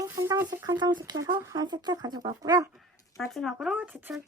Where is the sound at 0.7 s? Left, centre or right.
Right.